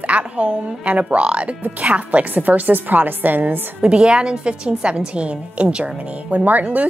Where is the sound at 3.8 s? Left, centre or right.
Right.